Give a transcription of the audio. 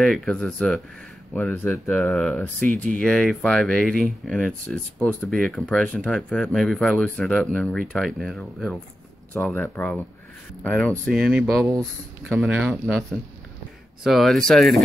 Because it's a, what is it, a CGA 580, and it's supposed to be a compression type fit. Maybe if I loosen it up and then retighten it, it'll solve that problem. I don't see any bubbles coming out, nothing. So I decided to